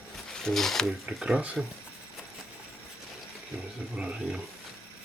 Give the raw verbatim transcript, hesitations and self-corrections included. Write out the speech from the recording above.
Ялинкові прикраси. З таким зображенням.